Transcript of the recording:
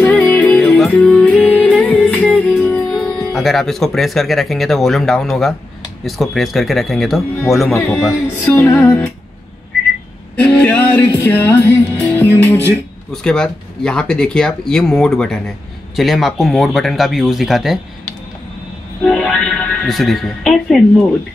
ये होगा। अगर आप इसको प्रेस करके रखेंगे तो वॉल्यूम डाउन होगा, इसको प्रेस करके रखेंगे तो वॉल्यूम अप होगा। सुना प्यार क्या है ये मुझे। उसके बाद यहाँ पे देखिए आप, ये मोड बटन है। चलिए हम आपको मोड बटन का भी यूज़ दिखाते हैं। इसे देखिए, FM mode.